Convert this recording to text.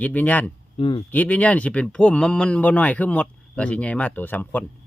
จิตวิญญาณ จิตวิญญาณสิเป็นภูมิมันบ่น้อยคือมด ก็สิใหญ่มาโตส่ำคน